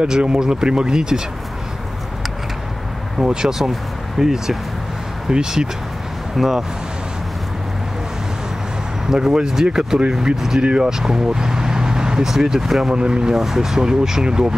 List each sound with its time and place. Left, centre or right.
0.0 s speech: right
3.2 s speech: centre
6.3 s speech: centre
9.1 s speech: centre
10.6 s speech: right
12.9 s speech: right